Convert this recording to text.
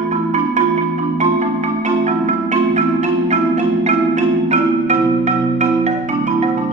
(no speech)